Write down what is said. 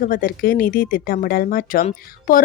வழங்குவதற்கு நிதி திட்டமிடல் மற்றும்.